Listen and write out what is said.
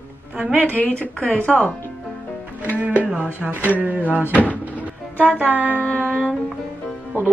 그다음에 데이즈크에서 블러셔, 블러셔. 짜잔!